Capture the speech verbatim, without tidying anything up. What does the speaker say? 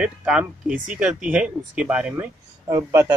काम कैसी करती है उसके बारे में बता।